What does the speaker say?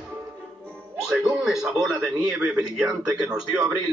Según esa bola de nieve brillante que nos dio Abril,